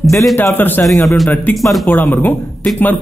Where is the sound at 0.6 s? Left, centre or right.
Left.